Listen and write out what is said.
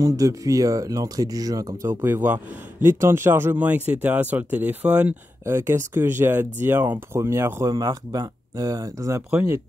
Depuis l'entrée du jeu, hein, comme ça vous pouvez voir les temps de chargement, etc. sur le téléphone. Qu'est-ce que j'ai à dire en première remarque? Dans un premier